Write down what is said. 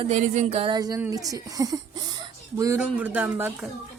Deniz'in garajının içi. Buyurun buradan bakın.